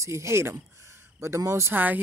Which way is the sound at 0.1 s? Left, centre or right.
Right.